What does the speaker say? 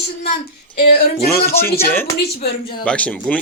Dışından örümcek Bunu adam oynayacağım, bunu hiçbir örümcek adam. Bak şimdi bunu.